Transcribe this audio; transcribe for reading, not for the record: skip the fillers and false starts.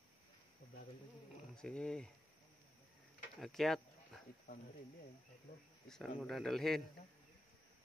Sige. Akyat. 800 yan. Saan mo dadalhin?